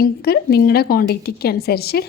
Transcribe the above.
നിങ്ങൾക്ക് നിങ്ങളുടെ ക്വാണ്ടിറ്റിക്ക് അനുസരിച്ച്.